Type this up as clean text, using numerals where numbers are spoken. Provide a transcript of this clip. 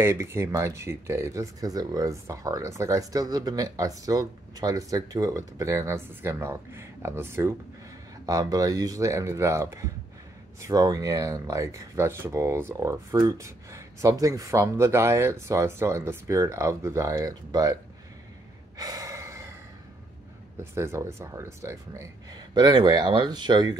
Became my cheat day just because it was the hardest. Like I still try to stick to it with the bananas, the skim milk, and the soup. But I usually ended up throwing in like vegetables or fruit, something from the diet. So I was still in the spirit of the diet, but this day's always the hardest day for me. But anyway, I wanted to show you